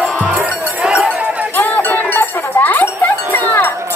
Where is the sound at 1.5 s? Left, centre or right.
Left.